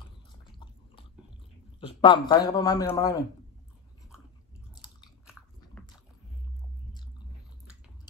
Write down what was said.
Spam, kain ka pa, mami, na marami.